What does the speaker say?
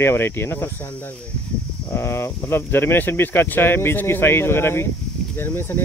बढ़िया वैरायटी है ना सर? बहुत शानदार है। मतलब जर्मिनेशन भी इसका अच्छा है, बीज की साइज वगैरह भी। जर्मिनेशन।